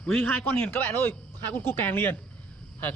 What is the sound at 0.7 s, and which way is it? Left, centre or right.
Speech, left.